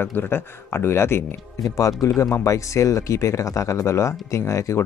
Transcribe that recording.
දුරට අඩු වෙලා තියෙන්නේ. ඉතින් පෞද්ගලිකව මම බයික් සේල් කීපයකට කතා කරලා බැලුවා. ඉතින් ඒකේ.